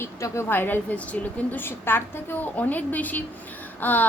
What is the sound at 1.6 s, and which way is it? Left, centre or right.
A woman's voice, left.